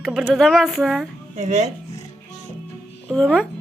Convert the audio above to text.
Kıpırdatamazsın. Evet. O zaman.